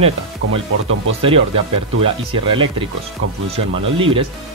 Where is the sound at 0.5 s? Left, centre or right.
Right.